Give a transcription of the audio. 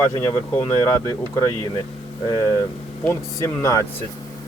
Верховної Ради України. Пункт 17.